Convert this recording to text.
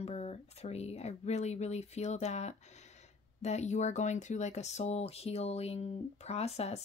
Number 3. I really, really feel that you are going through like a soul healing process.